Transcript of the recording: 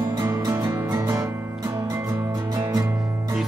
Die